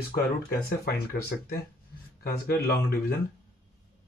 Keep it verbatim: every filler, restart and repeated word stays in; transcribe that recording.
Square root कैसे find कर सकते हैं, खासकर लॉन्ग डिवीजन।